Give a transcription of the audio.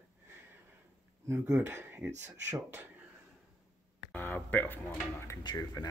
No good, it's shot. A bit off more than I can chew for now.